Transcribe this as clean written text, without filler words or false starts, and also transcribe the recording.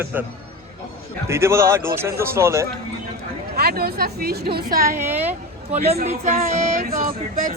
शकतात. तर इथे बघा, हा डोस्यांचा स्टॉल आहे. हा डोसा फिश डोसा आहे, कोलंबीचा आहे, कुप्याचा.